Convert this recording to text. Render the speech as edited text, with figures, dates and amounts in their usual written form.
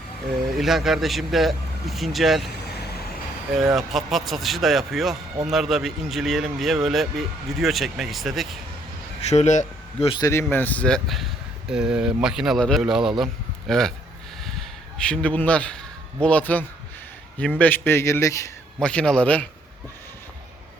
İlhan kardeşim de ikinci el pat pat satışı da yapıyor. Onları da bir inceleyelim diye böyle bir video çekmek istedik. Şöyle göstereyim ben size makinaları. Şöyle alalım. Evet. Şimdi bunlar Bolat'ın 25 beygirlik makinaları.